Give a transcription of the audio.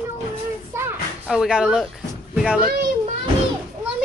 Oh, we gotta look. We gotta look. Mommy, let